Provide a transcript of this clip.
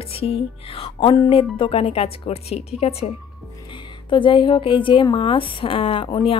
অন্যের দোকানে কাজ করছি, ঠিক আছে। তো যাই হোক, এই যে মাছ উনি।